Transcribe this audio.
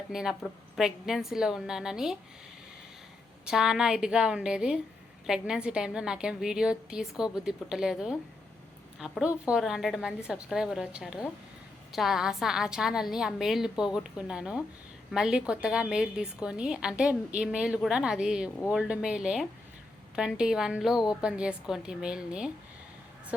నేను అప్పుడు ప్రెగ్నెన్సీలో ఉన్నానని చాలా ఇదిగా ఉండేది. ప్రెగ్నెన్సీ టైంలో నాకేం వీడియో తీసుకోబుద్ధి పుట్టలేదు. అప్పుడు 400 మంది సబ్స్క్రైబర్ వచ్చారు. ఆ ఛానల్ని, ఆ మెయిల్ని పోగొట్టుకున్నాను. మళ్ళీ కొత్తగా మెయిల్ తీసుకొని, అంటే ఈ మెయిల్ కూడా నాది ఓల్డ్ మెయిలే, 21లో ఓపెన్ చేసుకోండి ఈ మెయిల్ని. సో.